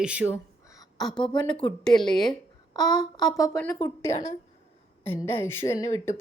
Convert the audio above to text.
ഐഷു അപ്പാപ്പന്റെ കുട്ടിയല്ലേ? ആ അപ്പാപ്പന്റെ കുട്ടിയാണ്. എന്റെ ഐഷു എന്നെ വിട്ടു.